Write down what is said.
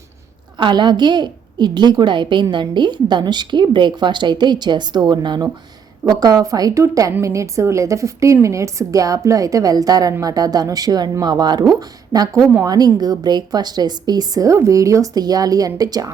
అలాగే ఇడ్లీ కూడా అయిపోయిందండి. ధనుష్కి బ్రేక్ఫాస్ట్ అయితే ఇచ్చేస్తూ ఉన్నాను. ఒక 5 to 10 minutes లేదా 15 మినిట్స్ గ్యాప్లో అయితే వెళ్తారనమాట ధనుష్ అండ్ మా వారు. నాకు morning breakfast recipes videos తీయాలి అంటే చాలా.